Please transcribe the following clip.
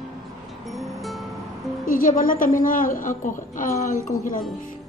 Y llevarla también al congelador.